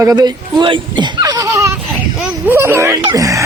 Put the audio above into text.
দেই। ওই।